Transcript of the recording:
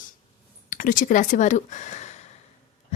వృశ్చిక రాశివారు.